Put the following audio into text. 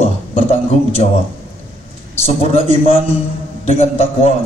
Bertanggung jawab. Sempurna iman dengan takwa.